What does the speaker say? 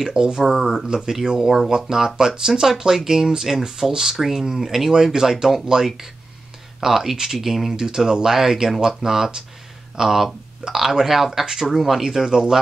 Over the video or whatnot, but since I play games in full screen anyway, because I don't like HGGaming due to the lag and whatnot, I would have extra room on either the